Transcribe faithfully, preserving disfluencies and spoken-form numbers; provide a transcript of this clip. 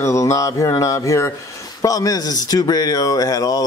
A little knob here and a knob here. Problem is, it's a tube radio. It had all